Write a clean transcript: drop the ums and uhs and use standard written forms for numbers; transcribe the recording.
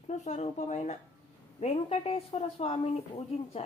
స్వరూపమైన వెంకటేశ్వర స్వామిని పూజించాలి.